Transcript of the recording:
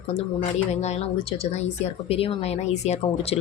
வந்து முன்னாடியே வெங்காயம்லாம் உரிச்சு வச்சா தான் ஈஸியாக இருக்கும். பெரிய வெங்காயம்னா ஈஸியாக இருக்கும் உரிச்சிடலாம்.